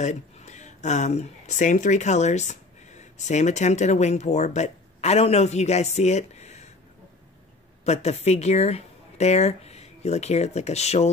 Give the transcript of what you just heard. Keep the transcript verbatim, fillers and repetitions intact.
Um, same three colors, same attempt at a wing pour, but I don't know if you guys see it, but the figure there, if you look here, it's like a shoulder.